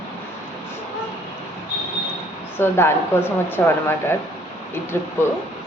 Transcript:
So దానికోసం వచ్చామన్నమాట ఈ ట్రిప్పు.